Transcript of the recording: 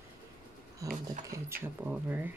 Have the ketchup over.